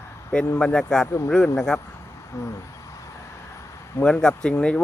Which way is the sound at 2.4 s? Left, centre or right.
Left.